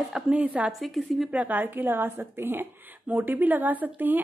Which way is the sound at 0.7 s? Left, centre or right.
Centre.